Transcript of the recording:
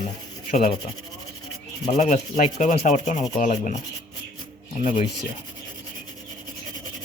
না, সোজা কথা। ভালো লাগলে লাইক করবেন, সাপোর্ট করবেন, আর করা লাগবে না। আপনার ইচ্ছে।